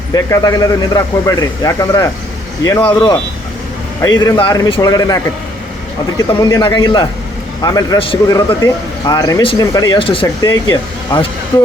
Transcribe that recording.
ಬೇಕಾದಾಗಲೇ ಅದು ನಿಂದ್ರಾಕ್ ಹೋಗ್ಬೇಡ್ರಿ. ಯಾಕಂದ್ರೆ ಏನೋ ಆದರೂ 5ರಿಂದ 6 ನಿಮಿಷ ಒಳಗಡೆನೇ ಆಕೈತಿ, ಅದಕ್ಕಿಂತ ಮುಂದೇನು ಆಗಂಗಿಲ್ಲ. ಆಮೇಲೆ ರೆಸ್ಟ್ ಸಿಗೋದು ಇರತೈತಿ. 6 ನಿಮಿಷ ನಿಮ್ಮ ಕಡೆ ಎಷ್ಟು ಶಕ್ತಿ ಐತಿ ಅಷ್ಟು.